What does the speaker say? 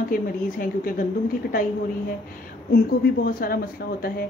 के मरीज़ हैं क्योंकि गंदम की कटाई हो रही है, उनको भी बहुत सारा मसला होता है।